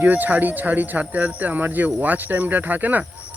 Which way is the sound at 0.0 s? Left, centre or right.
Right.